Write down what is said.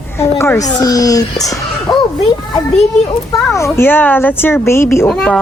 Car seat. Oh, a baby upaw. Yeah, that's your baby upaw.